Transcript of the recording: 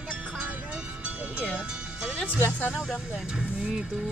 Iya. Tapi kan sebelah sana udah enggak. Nih tuh.